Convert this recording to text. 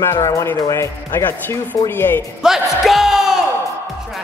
Matter, I won either way. I got 248. Let's go!